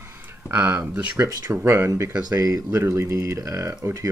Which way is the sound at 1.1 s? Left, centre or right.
Right.